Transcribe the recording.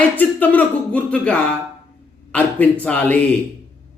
ప్రాయశ్చిత్తమునకు గుర్తుగా అర్పించాలి.